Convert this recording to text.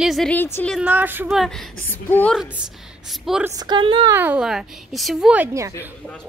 Зрители нашего спортс-канала. И сегодня...